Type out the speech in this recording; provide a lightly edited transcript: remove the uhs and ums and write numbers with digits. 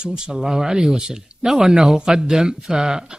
صلى الله عليه وسلم. لو أنه قدم.